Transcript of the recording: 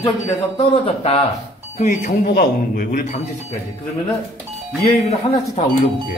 누적이 돼서 떨어졌다. 그럼 이 경보가 오는 거예요. 우리 방제실까지. 그러면은 EA를 하나씩 다 올려볼게요.